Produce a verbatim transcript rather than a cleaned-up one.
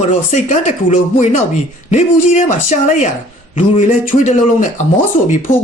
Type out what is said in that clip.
တော့ဆိပ်ကမ်းတစ်ခုလုံးမှွေနှောက်ပြီးနေပူကြီးထဲမှာရှာလိုက်ရတာလူတွေလည်းချွေးတလုံးလုံးနဲ့အမောဆိုပြီးဖို။